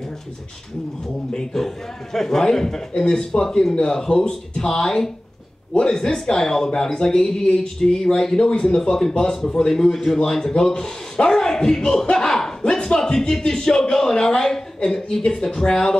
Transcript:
America's Extreme Home Makeover, right? And this fucking host, Ty, what is this guy all about? He's like ADHD, right? You know he's in the fucking bus before they move it doing lines of coke. All right, people, let's fucking get this show going, all right? And he gets the crowd.